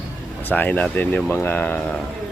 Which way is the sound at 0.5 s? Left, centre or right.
Centre.